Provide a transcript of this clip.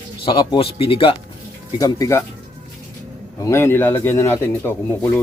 Saka po piniga, pigang-piga. O, ngayon ilalagay na natin ito, kumukulo.